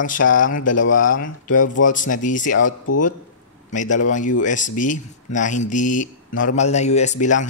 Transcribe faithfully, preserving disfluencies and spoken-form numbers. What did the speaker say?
Siyang dalawang twelve volts na D C output, may dalawang U S B na hindi normal na U S B lang.